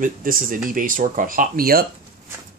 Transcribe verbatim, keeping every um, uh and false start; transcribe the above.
This is an eBay store called Hop Me Up.